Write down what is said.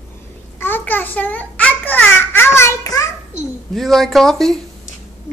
I like coffee. You like coffee?